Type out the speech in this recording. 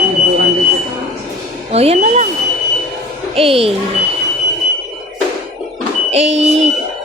400. O, yan na lang. A. A.